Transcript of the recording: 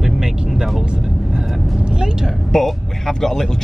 Be making those later. But we have got a little